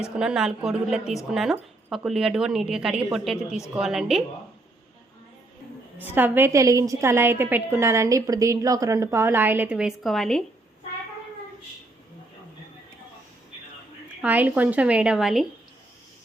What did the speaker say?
చేసుకున్నాను. 4 కోడిగుడ్లు తీసుకున్నాను. ఒక ఉల్లిగడ్డ కూడా నీట్గా కడిగి పొట్టు అయితే తీసుకోవాలండి. స్టవ్ అయితే వెలిగించి కళాయి అయితే పెట్టుకున్నానండి. ఇప్పుడు దీంట్లో ఒక 2 పావులు ఆయిల్ అయితే వేసుకోవాలి. ఆయిల్ కొంచెం వేడవ్వాలి.